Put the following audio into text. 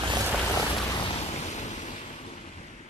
(no speech)